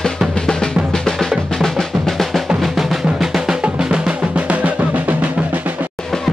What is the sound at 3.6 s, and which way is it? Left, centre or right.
Drum, right.